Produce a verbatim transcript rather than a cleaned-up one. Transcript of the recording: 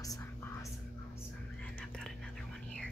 Awesome, awesome, awesome. And I've got another one here.